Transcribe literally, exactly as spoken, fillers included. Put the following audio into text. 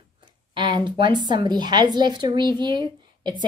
And once somebody has left a review, it